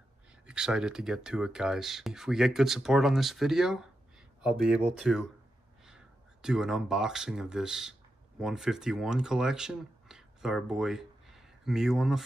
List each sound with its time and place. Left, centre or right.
0.5 s speech: centre